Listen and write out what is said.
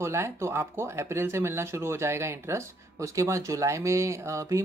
खोला है तो आपको अप्रैल से मिलना शुरू हो जाएगा इंटरेस्ट। उसके बाद जुलाई में भी।